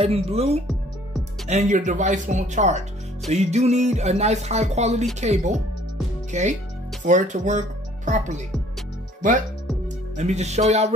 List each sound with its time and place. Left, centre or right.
0.0 s speech: right
10.1 s speech: right